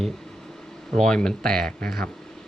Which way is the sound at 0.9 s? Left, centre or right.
Centre.